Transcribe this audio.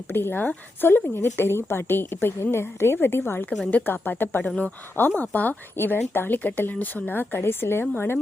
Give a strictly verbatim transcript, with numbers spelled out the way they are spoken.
இப்படிலாம் சொல்லுவீங்கன்னு தெரியும் பாட்டி. இப்போ என்ன, ரேவதி வாழ்க்கை வந்து காப்பாற்றப்படணும். ஆமாப்பா, இவன் தாலி கட்டலைன்னு சொன்னால் கடைசியில் மனம்.